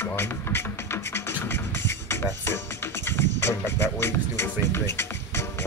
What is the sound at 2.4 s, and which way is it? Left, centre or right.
Music, left.